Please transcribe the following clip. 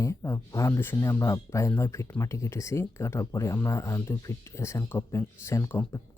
ফাউন্ডেশনে আমরা প্রায় 9 ফিট মাটি কেটেছি। কাটার পরে আমরা 2 fit sand compact.